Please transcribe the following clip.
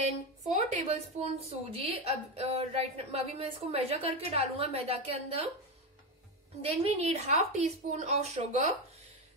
Then 4 tablespoon सूजी। अब right अभी मैं इसको मेजर करके डालूंगा मैदा के अंदर। Then we need half teaspoon of sugar.